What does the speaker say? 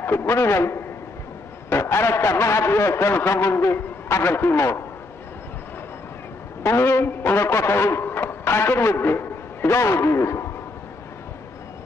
ঠিক মনে নাই। আর একটা মাহাদি ইসলাম সম্বন্ধে আপনার কি মত? উনি ওনার কথা ওই ফাঁকের মধ্যে জবাব দিয়ে গেছে।